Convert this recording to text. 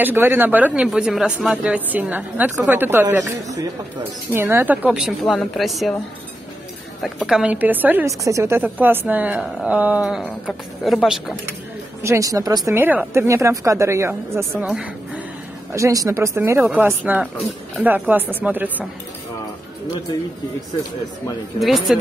Я же говорю, наоборот, не будем рассматривать сильно. Но это какой-то топик. Не, ну это к общим планам просила. Так, пока мы не перессорились. Кстати, вот эта классная как рубашка. Женщина просто мерила. Ты мне прям в кадр ее засунул. Женщина просто мерила, классно. Да, классно смотрится. Ну, это, видите, XSS маленький. 200.